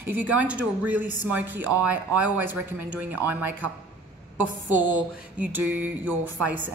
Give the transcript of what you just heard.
If you're going to do a really smoky eye, I always recommend doing your eye makeup before you do your face.